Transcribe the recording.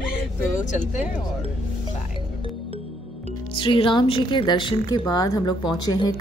तो चलते हैं और बाय। श्री राम जी के दर्शन के बाद हम लोग पहुँचे हैं।